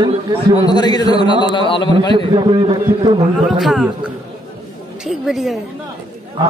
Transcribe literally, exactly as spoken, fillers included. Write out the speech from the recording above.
অন্ধকারে গেছে তো আলো আলো। ব্যক্তিত্ব। ঠিক বেরিয়ে যাবে।